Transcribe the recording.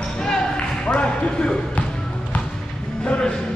All right, 2-2. Service.